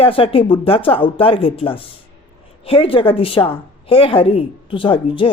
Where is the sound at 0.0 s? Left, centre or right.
Left.